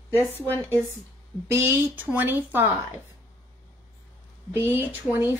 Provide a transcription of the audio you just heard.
This one is B25. B25.